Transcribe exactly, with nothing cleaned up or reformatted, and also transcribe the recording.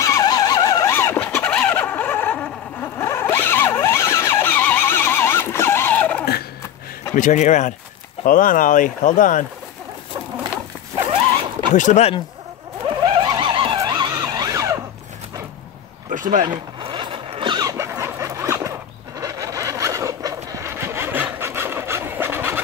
Let me turn you around. Hold on, Ollie. Hold on. Push the button. Push the button.